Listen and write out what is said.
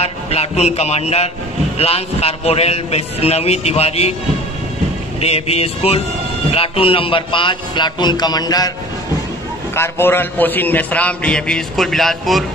Platoon commander lance corporal Vaishnavi Tiwari, DAV school. Platoon number 5 platoon commander corporal Oshin Meshram, DAV school Bilaspur.